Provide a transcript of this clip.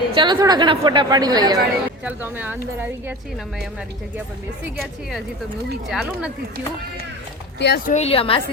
ચાલો, થોડા ઘણા ફોટા પાડી લઈએ. ચાલો, તો અમે અંદર આવી ગયા છીએ ને અમે અમારી જગ્યા પર બેસી ગયા છીએ. હજી તો મૂવી ચાલુ નથી થયું. ત્યાં જોઈ લ્યો, આ માસી.